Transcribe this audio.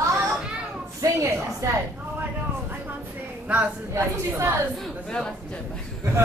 Sing it instead. No, I don't. I can't sing. 那是 That's what she says.